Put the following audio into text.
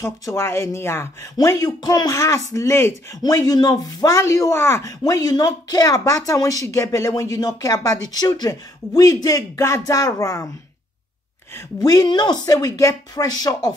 Talk to her anyhow. When you come house late, when you not value her, when you not care about her when she get belle, when you not care about the children, we dey gather ram. We know say we get pressure of.